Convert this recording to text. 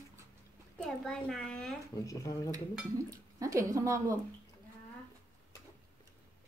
เดี๋ยวไปไหน Moet je gaan dat doen? น้ำเก่งอยู่ข้างนอกลูก นะ